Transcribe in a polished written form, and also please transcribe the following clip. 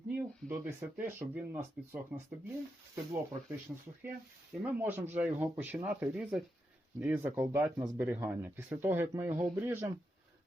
Днів до 10, щоб він у нас підсох на стеблі, стебло практично сухе, і ми можемо вже його починати різати і закладати на зберігання. Після того, як ми його обріжемо,